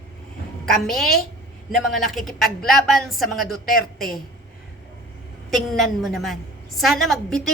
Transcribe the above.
Kami na mga nakikipaglaban sa mga Duterte, tingnan mo naman. Sana magbitiw.